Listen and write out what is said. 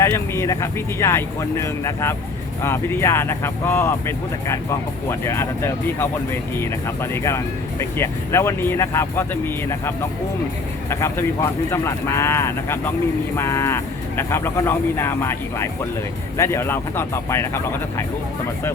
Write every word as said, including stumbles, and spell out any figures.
แล้วยังมีนะครับพี่ทิยาอีกคนนึงนะครับอ่าพี่ทิยานะครับก็เป็นผู้จัดการกองประกวดเดี๋ยวอาจจะเจอพี่เขาบนเวทีนะครับ ตอนนี้กำลังไปเคลียร์แล้ววันนี้นะครับก็จะมีนะครับน้องอุ้มนะครับจะมีพรพิมพ์จำหลัดมานะครับ น้องมีมีมานะครับแล้วก็น้องมีนามาอีกหลายคนเลย และเดี๋ยวเราขั้นตอนต่อไปนะครับ เราก็จะถ่ายรูปสปอนเซอร์